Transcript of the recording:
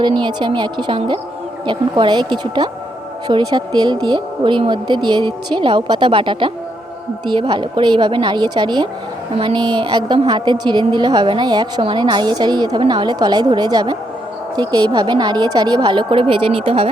নিয়েছি আমি একই সঙ্গে। এখন কড়াইয়ে কিছুটা সরিষার তেল দিয়ে ওরই মধ্যে দিয়ে দিচ্ছি লাউ পাতা বাটাটা। দিয়ে ভালো করে এইভাবে নাড়িয়ে চাড়িয়ে, মানে একদম হাতে ঝিরেন দিলে হবে না, এক সমানে নাড়িয়ে চাড়িয়ে যেতে হবে, নাহলে তলায় ধরে যাবে। ঠিক এইভাবে নাড়িয়ে চাড়িয়ে ভালো করে ভেজে নিতে হবে।